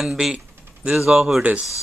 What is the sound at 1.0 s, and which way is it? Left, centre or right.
Speech, centre.